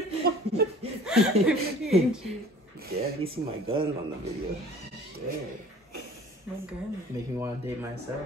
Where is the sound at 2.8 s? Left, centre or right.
Right.